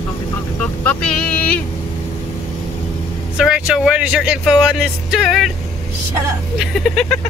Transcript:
Bumpy, bumpy, bumpy, bumpy. So Rachel, what is your info on this turd? Shut up.